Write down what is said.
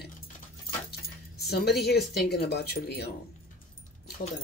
Somebody here is thinking about you, Leo. Hold on.